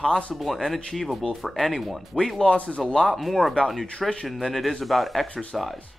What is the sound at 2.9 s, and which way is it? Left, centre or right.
Speech, centre.